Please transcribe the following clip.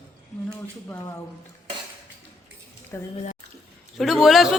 મને ઓછું ભાવ આવું બધું. તમે બધા છોટું બોલો, શું?